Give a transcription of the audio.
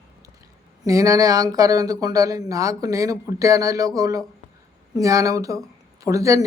నేననే అహంకారం ఎందుకు ఉండాలి? నాకు నేను పుట్టాను ఈ లోకంలో జ్ఞానంతో పుడితే.